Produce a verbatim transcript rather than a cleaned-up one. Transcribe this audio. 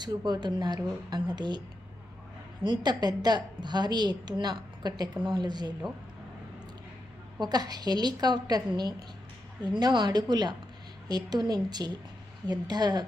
పోతున్నారు అన్నది ఇంత పెద్ద భారీ ఎత్తున ఒక టెక్నాలజీలో ఒక హెలికాప్టర్ని ఎన్నో అడుగుల ఎత్తు నుంచి యుద్ధ.